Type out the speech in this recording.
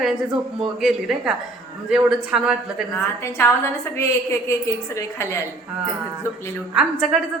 सगळ्यांची झोप गेली नाही का, म्हणजे एवढं छान वाटलं त्यांना. हा, त्यांच्या आवाजाने सगळे एक एक एक एक सगळे खाली आले, झोपलेले होते. आमच्याकडे.